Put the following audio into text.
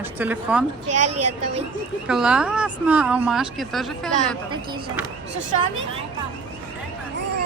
Телефон. Фіолетовий. Класно, а у Машки теж фіолетовий. Да, такий же. Що?